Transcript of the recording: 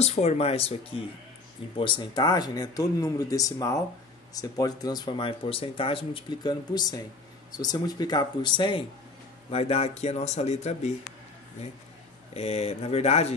Transformar isso aqui em porcentagem, né? Todo número decimal você pode transformar em porcentagem multiplicando por 100. Se você multiplicar por 100, vai dar aqui a nossa letra B, né? Na verdade,